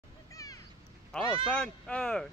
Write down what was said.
好，3、2。